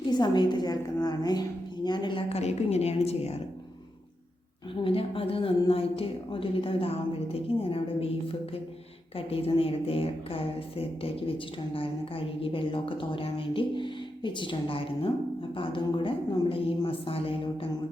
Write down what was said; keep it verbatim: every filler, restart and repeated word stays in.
ഈ സമയത്ത് ചേർക്കുന്നതാണ്. ഞാൻ എല്ലാ കറിയൊക്കെ ഇങ്ങനെയാണ് ചെയ്യാറ്. അങ്ങനെ അത് നന്നായിട്ട് ഒരുവിധം ഇതാകുമ്പോഴത്തേക്ക് ഞാനവിടെ ബീഫൊക്കെ കട്ട് ചെയ്ത് നേരത്തെ സെറ്റാക്കി വെച്ചിട്ടുണ്ടായിരുന്നു. കഴുകി വെള്ളമൊക്കെ തോരാൻ വേണ്ടി വെച്ചിട്ടുണ്ടായിരുന്നു. അപ്പോൾ അതും കൂടെ നമ്മൾ ഈ മസാലയിലോട്ട് അങ്ങോട്ട്.